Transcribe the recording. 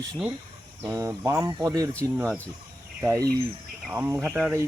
বিষ্ণুর বাম পদের চিহ্ন আছে। তাই আমঘাটার এই